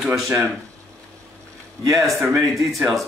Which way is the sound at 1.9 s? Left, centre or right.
Right.